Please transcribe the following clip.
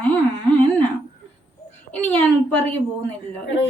എന്നാ ഇനി ഞാൻ മുപ്പറിക്ക് പോകുന്നില്ലല്ലോ.